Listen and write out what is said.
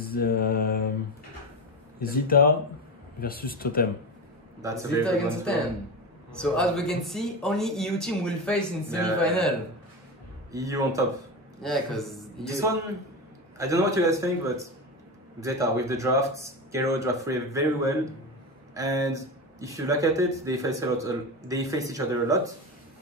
Zeta versus Totem. Zeta That's a very good one too. against Totem. So as we can see, only EU team will face in semi-final. EU on top. Yeah, because This one, I don't know what you guys think, but Zeta with the drafts, Gero draft very, very well, and if you look at it, they face a lot. They face each other a lot.